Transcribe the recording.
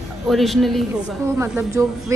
Originally होगा। इसको मतलब जो।